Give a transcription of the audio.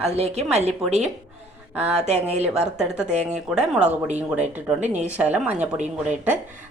അതിലേക്ക് മല്ലിപ്പൊടിയും തേങ്ങയിൽ വറുത്തെടുത്ത തേങ്ങയിൽ കൂടെ മുളക് പൊടിയും കൂടെ ഇട്ടിട്ടുണ്ട്. ഇനി ശകലം മഞ്ഞൾപ്പൊടിയും കൂടെ ഇട്ട്.